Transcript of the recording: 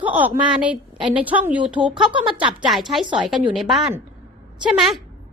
เขาออกมาในช่อง YouTube เขาก็มาจับจ่ายใช้สอยกันอยู่ในบ้าน ใช่ไหม?